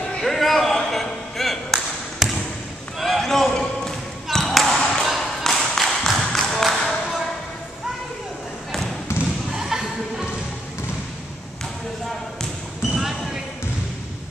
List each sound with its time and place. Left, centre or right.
0.2 s a sound: centre
0.7 s thump: centre
3.0 s basketball bounce: centre
5.0 s a sound: centre
9.1 s basketball bounce: left
9.5 s thump: centre
12.9 s basketball bounce: centre